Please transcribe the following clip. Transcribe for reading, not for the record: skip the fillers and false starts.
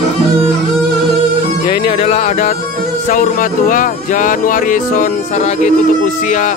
Ya, ini adalah adat Saur Matua Januarison Saragih tutup usia.